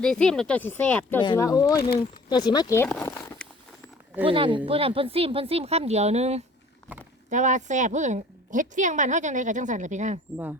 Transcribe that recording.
ได้ซิมแล้วเจ้าสิแซ่บเจ้าสิว่าโอ้ยหนึงเจ้าสิมาเก็บ ผู้นั้นเพิ่นซิมคำเดียวหนึง แต่ว่าแซ่บเพิ่นเฮ็ดเฟียงบ้านเฮาจังไดก็จังซั่นล่ะพี่นาง บ่